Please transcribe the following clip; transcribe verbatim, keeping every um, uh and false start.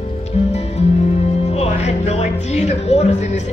Oh, I had no idea that water's in this.